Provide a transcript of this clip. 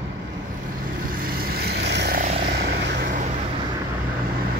(no speech)